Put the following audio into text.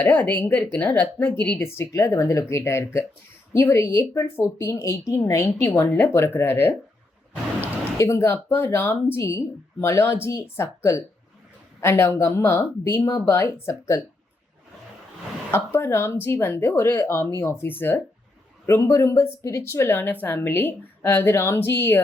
அது எங்கே இருக்குன்னா ரத்னகிரி டிஸ்ட்ரிக்டில் அது வந்து லொக்கேட் ஆயிருக்கு. இவர் ஏப்ரல் 14, 1891 பிறக்கிறாரு. இவங்க அப்பா ராம்ஜி மலாஜி சப்கல் அண்ட் அவங்க அம்மா பீமாபாய் சப்கல். அப்பா ராம்ஜி வந்து ஒரு ஆர்மி ஆஃபீஸர். ரொம்ப ரொம்ப ஸ்பிரிச்சுவலான ஃபேமிலி. அது ராம்ஜி.